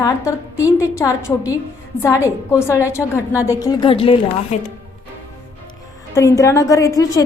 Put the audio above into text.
झाड तर 3 ते 4 छोटी झाडे कोसळल्याच्या घटना देखील घडलेल्या आहेत. तर इंदिरानगर येथील.